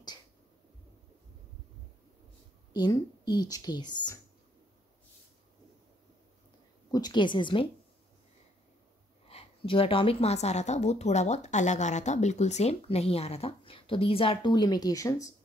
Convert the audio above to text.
In each case. कुछ cases में जो एटॉमिक मास आ रहा था वो थोड़ा बहुत अलग आ रहा था, बिल्कुल सेम नहीं आ रहा था। तो these are two limitations.